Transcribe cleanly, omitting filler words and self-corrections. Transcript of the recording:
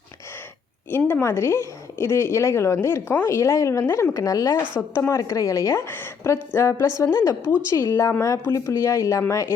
இந்த மாதிரி இது இலைகள் வந்து இருக்கும். இலைகள் வந்து நமக்கு நல்ல சுத்தமாக இருக்கிற இலையை ப்ளஸ் வந்து இந்த பூச்சி இல்லாமல் புளி புளியாக இல்லாமல்.